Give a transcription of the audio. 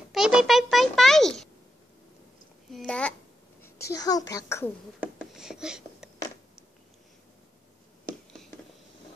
ไปไปไปไปไปณ ที่ห้องพระครู